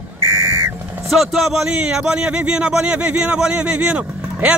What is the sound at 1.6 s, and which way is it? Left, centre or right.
Speech, centre.